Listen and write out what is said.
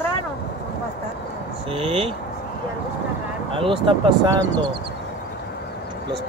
Raro. Son bastante. Sí. Sí, algo está raro. Algo está pasando. Los